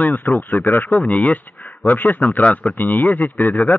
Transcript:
Инструкцию: пирожков не есть, в общественном транспорте не ездить, передвигаться.